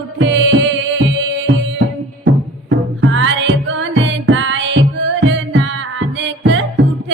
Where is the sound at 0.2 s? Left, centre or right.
Right.